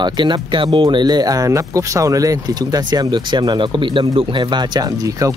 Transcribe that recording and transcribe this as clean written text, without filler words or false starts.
Cái nắp cabo này lên, nắp cốp sau này lên thì chúng ta xem được xem là nó có bị đâm đụng hay va chạm gì không.